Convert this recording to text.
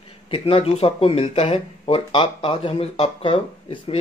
कितना जूस आपको मिलता है। और आप आज हम आपका इसमें।